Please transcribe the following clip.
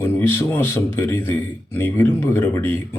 உன் விசுவாசம் பெரிது, நீ விரும்புகிறபடி.